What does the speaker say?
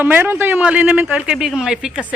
Mayroon tayong mga liniment oil, kaibigan, mga Efficacy.